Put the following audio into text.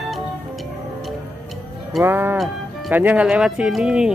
Wah, kayaknya nggak lewat sini.